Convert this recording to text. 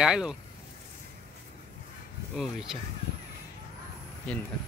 Gái luôn. Ôi trời. Nhìn.